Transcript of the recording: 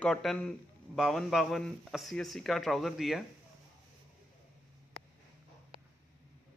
Cotton 52 52 80 80 का trouser दिया है।